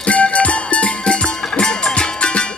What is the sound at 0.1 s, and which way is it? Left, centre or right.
Music, left.